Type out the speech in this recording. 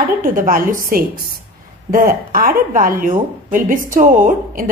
Added to the value 6. The added value will be stored in the